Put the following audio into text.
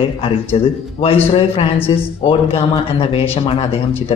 അറിയിച്ചത്. Viceroy Francis ഓഡ്ഗാമ എന്ന വേഷമാണ് അദ്ദേഹം ചിത്രത്തിൽ.